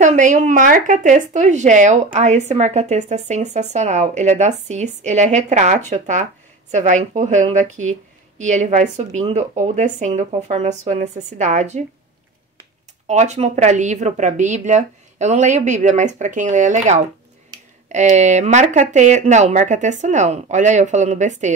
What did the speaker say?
Também o marca-texto gel. Ah, esse marca-texto é sensacional. Ele é da Cis, ele é retrátil, tá? Você vai empurrando aqui e ele vai subindo ou descendo conforme a sua necessidade. Ótimo pra livro, pra Bíblia. Eu não leio Bíblia, mas pra quem lê é legal. Marca-texto... Não, marca-texto não. Olha eu falando besteira.